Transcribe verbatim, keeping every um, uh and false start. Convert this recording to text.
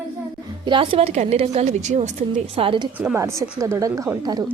ఈ రాశి వారికి అన్ని రంగాల్లో విజయం వస్తుంది. శారీరకంగా, మానసికంగా దృఢంగా ఉంటారు.